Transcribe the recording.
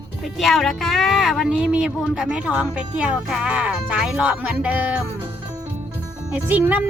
ไปเที่ยวแล้วค่ะ วันนี้มีบุญกับแม่ทองไปเที่ยวค่ะ สายเลาะเหมือนเดิม สิ่งน้ำ